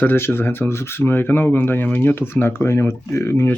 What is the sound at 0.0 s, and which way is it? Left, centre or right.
Speech, left.